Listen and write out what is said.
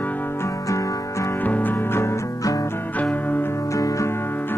(no speech)